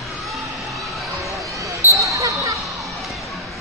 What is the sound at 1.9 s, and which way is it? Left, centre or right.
Basketball bounce, right.